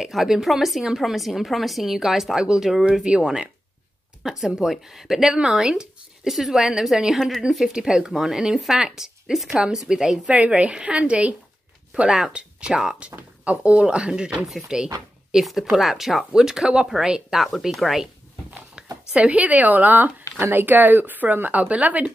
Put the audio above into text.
I've been promising and promising and promising you guys that I will do a review on it at some point. But never mind, this was when there was only 150 Pokemon, and in fact, this comes with a very, very handy pull-out chart of all 150. If the pull-out chart would cooperate, that would be great. So here they all are, and they go from our beloved